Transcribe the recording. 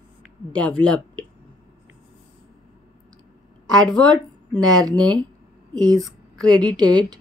Developed. Edward Nairne is credited.